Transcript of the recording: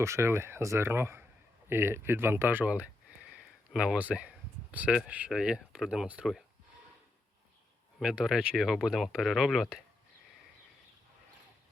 Сушили зерно і відвантажували на вози. Все, що є, продемонструю. Ми, до речі, його будемо перероблювати.